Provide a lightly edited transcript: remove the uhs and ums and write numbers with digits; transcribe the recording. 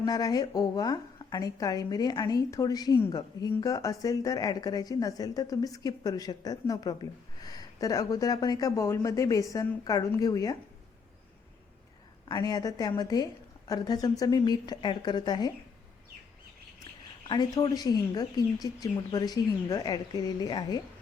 लागणार आहे ओवा आणि काळी मिरी आणि थोडीशी हिंग. हिंग असेल तर ॲड करायची, नसेल तर तुम्ही स्किप करू शकतात, नो प्रॉब्लेम. तर अगोदर आपण एका बाउलमध्ये बेसन काढून घेऊया आणि आता त्यामध्ये अर्धा चमचा मी मीठ ॲड करत आहे आणि थोडीशी हिंग, किंचित चिमूटभर अशी हिंग ॲड केलेली आहे.